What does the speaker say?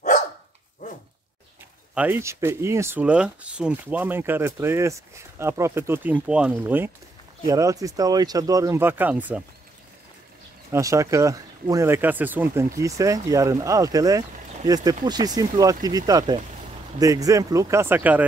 Aici, pe insulă, sunt oameni care trăiesc aproape tot timpul anului, iar alții stau aici doar în vacanță. Așa că unele case sunt închise, iar în altele este pur și simplu activitate. De exemplu, casa care